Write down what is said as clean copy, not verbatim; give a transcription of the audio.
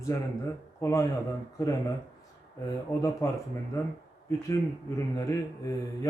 Üzerinde kolonyadan kreme, oda parfümünden bütün ürünleri.